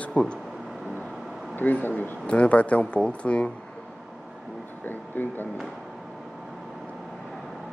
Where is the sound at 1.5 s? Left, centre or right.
Left.